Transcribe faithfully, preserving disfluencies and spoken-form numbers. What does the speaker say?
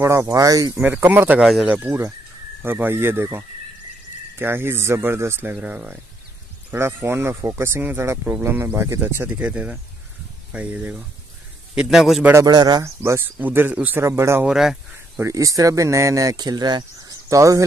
बड़ा भाई, मेरे कमर तक आ जाता है पूरा। और भाई ये देखो क्या ही ज़बरदस्त लग रहा है भाई। थोड़ा फ़ोन में फोकसिंग में थोड़ा प्रॉब्लम है, बाकी तो अच्छा दिखाई दे रहा है भाई। ये देखो इतना कुछ बड़ा बड़ा रहा, बस उधर उस तरफ बड़ा हो रहा है और इस तरफ भी नया नया खिल रहा है। तो अभी।